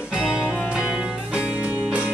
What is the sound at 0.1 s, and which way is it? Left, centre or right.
Music, centre.